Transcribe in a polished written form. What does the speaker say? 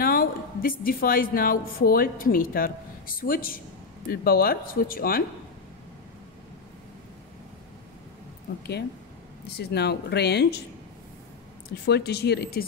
Now this device now voltmeter. Switch the power, switch on. Okay, this is now range. The voltage here it is.